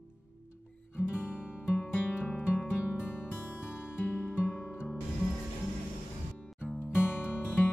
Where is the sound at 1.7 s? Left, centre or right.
Left.